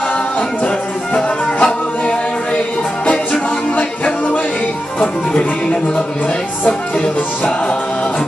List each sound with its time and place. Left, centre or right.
1.1 s music: left
3.7 s music: left
5.0 s music: left